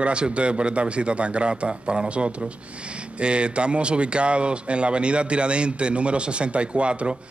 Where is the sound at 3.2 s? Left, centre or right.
Right.